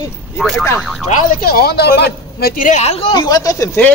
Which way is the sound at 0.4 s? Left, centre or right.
Centre.